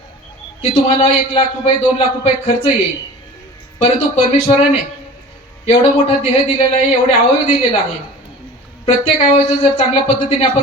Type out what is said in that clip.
की तुम्हाला 1 लाख रुपये, 2 लाख रुपये खर्च येईल, परंतु परमेश्वराने एवढा मोठा देह दिलेला आहे, एवढे अवयव दिलेला आहे. प्रत्येक अवयवाचं जर चांगल्या पद्धतीने आपण